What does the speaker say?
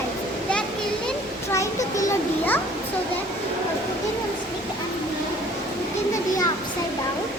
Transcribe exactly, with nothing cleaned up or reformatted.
They are killing, trying to kill a deer, so they're putting one stick and putting the deer upside down.